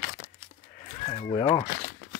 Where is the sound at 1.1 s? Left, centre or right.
Left.